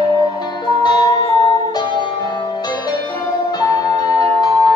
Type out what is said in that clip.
(no speech)